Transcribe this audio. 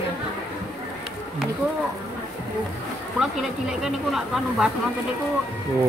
Niku kula cilik-cilik kan niku nek kan numbas ngoten niku.